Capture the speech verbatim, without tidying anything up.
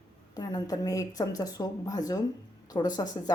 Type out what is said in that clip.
त्यानंतर मी एक चमचा सोप भाजून थोडंसं असं.